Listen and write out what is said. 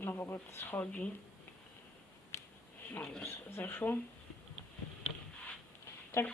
W ogóle to schodzi. No już zeszło. Tak.